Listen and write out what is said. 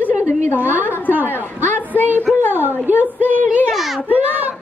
주시면 됩니다. 자, I say 불러, you say 리아, 불러!